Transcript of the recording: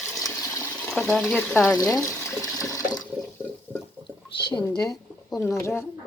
Bu kadar yeterli. Şimdi bunları